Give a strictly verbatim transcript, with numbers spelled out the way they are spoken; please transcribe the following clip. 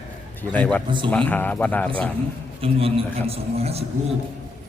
ที่ในวัดมหาวนาราม จำนวน หนึ่งพันสองร้อยห้าสิบ รูป